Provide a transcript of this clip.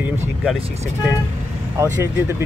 गाड़ी सीख सकते हैं। और तो।